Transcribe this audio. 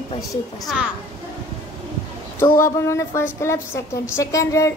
पशु पशु। हाँ। तो अब उन्होंने फर्स्ट club second.